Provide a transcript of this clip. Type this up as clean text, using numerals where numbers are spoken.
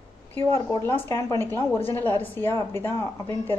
QR கோடெலாம் scan பண்ணிக்கலாம், original அரிசியா அப்படி தான் அப்படின்னு.